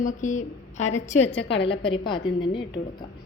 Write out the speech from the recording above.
നമുക്ക് ഈ അരച്ച് വെച്ച കടലപ്പരിപ്പ് ആദ്യം തന്നെ ഇട്ട് കൊടുക്കാം.